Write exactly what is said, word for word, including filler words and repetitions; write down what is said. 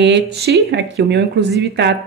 Aqui o meu, inclusive, tá